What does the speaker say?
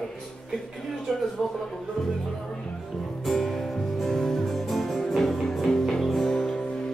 Can you just turn this vocal up a little bit for that one?